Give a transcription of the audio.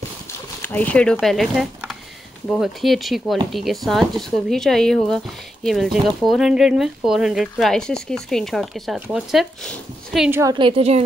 Eye shadow palette है, बहुत ही अच्छी क्वालिटी के साथ। जिसको भी चाहिए होगा ये मिल जाएगा 400 में। 400 प्राइस इसकी। स्क्रीनशॉट के साथ व्हाट्सएप स्क्रीनशॉट लेते जाएँ।